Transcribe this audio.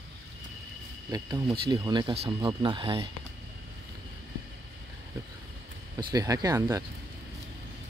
देखता हूँ मछली होने का संभावना है। मछली है क्या अंदर?